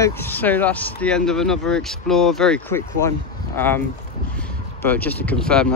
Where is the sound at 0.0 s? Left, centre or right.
Centre.